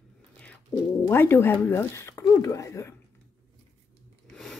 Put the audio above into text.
Oh, I do have a screwdriver.